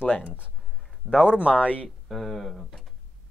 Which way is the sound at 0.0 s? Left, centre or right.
Left.